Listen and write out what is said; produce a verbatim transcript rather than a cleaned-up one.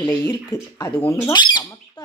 இருக்குது. அது ஒன்று தான் சமத்தா.